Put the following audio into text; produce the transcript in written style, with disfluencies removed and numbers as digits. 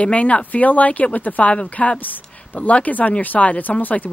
It may not feel like it with the Five of Cups, but luck is on your side. It's almost like the